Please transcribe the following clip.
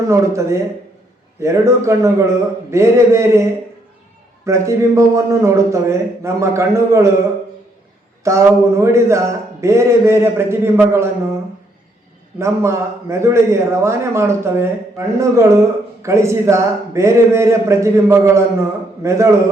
ನೋಡುತ್ತದೆ. ಎರಡೂ ಕಣ್ಣುಗಳು ಬೇರೆ ಬೇರೆ ಪ್ರತಿಬಿಂಬವನ್ನು ನೋಡುತ್ತವೆ. ನಮ್ಮ ಕಣ್ಣುಗಳು ತಾವು ನೋಡಿದ ಬೇರೆ ಬೇರೆ ಪ್ರತಿಬಿಂಬಗಳನ್ನು ನಮ್ಮ ಮೆದುಳಿಗೆ ರವಾನೆ ಮಾಡುತ್ತವೆ. ಕಣ್ಣುಗಳು ಕಳಿಸಿದ ಬೇರೆ ಬೇರೆ ಪ್ರತಿಬಿಂಬಗಳನ್ನು ಮೆದುಳು.